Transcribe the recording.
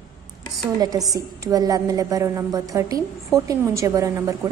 So let us see. 12 ಆದಮೇಲೆ ಬರೋ number 13, 14 ಮುಂಚೆ ಬರೋ ನಂಬರ್ ಕೂಡ.